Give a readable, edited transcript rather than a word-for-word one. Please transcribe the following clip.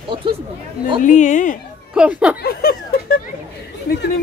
30 mu? Niye? Koma.